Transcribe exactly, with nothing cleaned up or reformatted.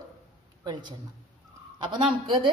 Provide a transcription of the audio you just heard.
വെളിച്ചെണ്ണ. അപ്പോൾ നമുക്കിത്.